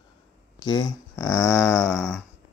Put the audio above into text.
Okey. Ha.